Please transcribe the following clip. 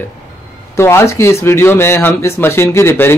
तो आज की इस वीडियो में हम इस मशीन की रिपेयरिंग।